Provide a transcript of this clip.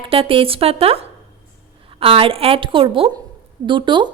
একটা তেজপাতা আর অ্যাড করব দুটো।